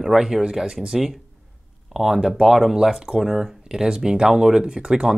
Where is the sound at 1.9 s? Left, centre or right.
Centre.